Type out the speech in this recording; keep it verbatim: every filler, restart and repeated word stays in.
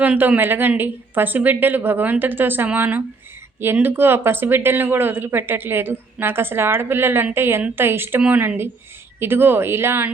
మెలగండి. పసిబిడ్డలు భగవంతుడితో సమానం. ఎందుకు ఆ పసిబిడ్డల్ని కూడా వదిలిపెట్టట్లేదు? నాకు అసలు ఆడపిల్లలంటే ఎంత ఇష్టమోనండి. ఇదిగో ఇలా.